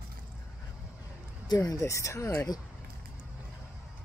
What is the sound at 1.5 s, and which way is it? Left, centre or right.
Speech, left.